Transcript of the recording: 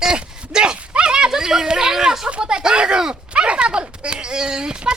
দে। এই আজব তো কি শপথ এটা? এই পাগল।